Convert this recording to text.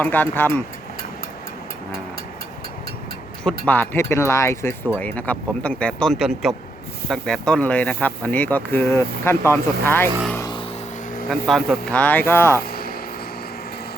การทำ ฟุตบาทให้เป็นลายสวยๆนะครับ ผมตั้งแต่ต้นจนจบตั้งแต่ต้นเลยนะครับ อันนี้ก็คือขั้นตอนสุดท้าย ขั้นตอนสุดท้ายก็